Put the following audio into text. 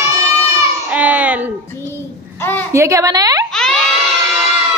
L। ये क्या बना है?